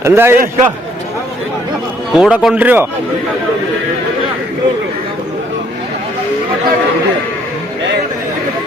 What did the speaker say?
എന്തായി, കൂടെ കൊണ്ടുവരുമോ?